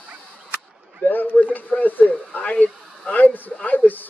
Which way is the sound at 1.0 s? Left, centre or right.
Left.